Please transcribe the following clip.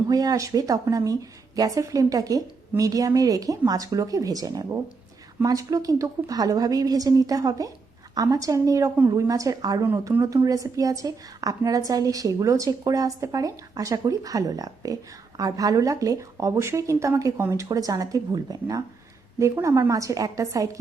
হয়ে আসবে তখন আমি গ্যাসের ফ্লেমটাকে মিডিয়ামে রেখে মাছগুলোকে ভেজে নেব। মাছগুলো কিন্তু খুব ভালোভাবেই ভেজে নিতে হবে। আমার চ্যানেলে এরকম রুই মাছের আরও নতুন নতুন রেসিপি আছে, আপনারা চাইলে সেগুলোও চেক করে আসতে পারেন। আশা করি ভালো লাগবে। আর ভালো লাগলে অবশ্যই কিন্তু আমাকে কমেন্ট করে জানাতে ভুলবেন না। দেখুন, আমার মাছের একটা সাইড।